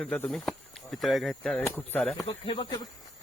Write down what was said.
शकता तुम्ही, पितळ्या घेतल्या आणि खूप साऱ्या. हे बघ, हे बघ, हे बघ.